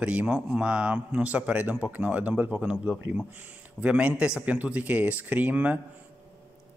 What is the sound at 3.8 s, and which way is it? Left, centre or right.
Speech, centre.